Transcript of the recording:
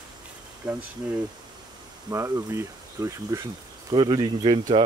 Ganz schnell mal irgendwie durch ein bisschen rödeligen Winter.